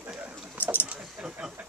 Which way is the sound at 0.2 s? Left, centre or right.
Right.